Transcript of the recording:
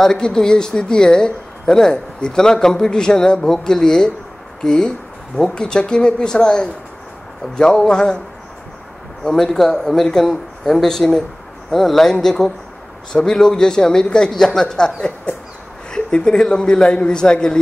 की तो ये स्थिति है, है ना, इतना कंपटीशन है भोग के लिए कि भोग की चक्की में पिस रहा है। अब जाओ वहाँ अमेरिकन एम्बेसी में, है ना, लाइन देखो, सभी लोग जैसे अमेरिका ही जाना चाह रहे हैं, इतनी लंबी लाइन वीसा के लिए।